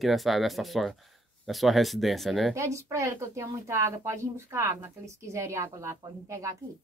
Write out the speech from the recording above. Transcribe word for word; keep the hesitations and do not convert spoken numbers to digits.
Aqui nessa, nessa sua, na sua residência, né? Até disse pra ela que eu tenho muita água, pode vir buscar água, mas que eles quiserem água lá, podem pegar aqui.